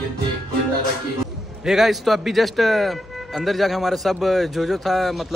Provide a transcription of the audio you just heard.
Hey guys, तो अभी just अंदर जाके हमारा सब जो जो था।